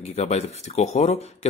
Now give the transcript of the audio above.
GB αποθηκευτικό χώρο και